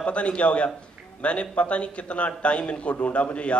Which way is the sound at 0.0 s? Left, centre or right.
Left.